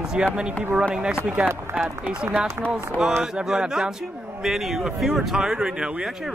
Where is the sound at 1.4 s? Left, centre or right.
Right.